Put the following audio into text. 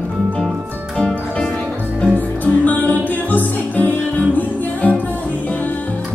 Tomara que você caia na minha praia.